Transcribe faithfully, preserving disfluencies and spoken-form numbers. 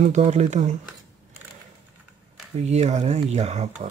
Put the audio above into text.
उतार लेता हूँ। तो ये आ रहा है यहाँ पर।